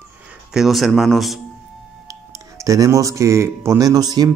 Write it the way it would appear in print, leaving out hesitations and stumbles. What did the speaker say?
Queridos hermanos, tenemos que ponernos siempre